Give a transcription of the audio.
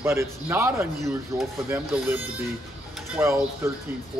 But it's not unusual for them to live to be 12, 13,